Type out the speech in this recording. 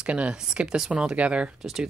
Gonna skip this one altogether. Just do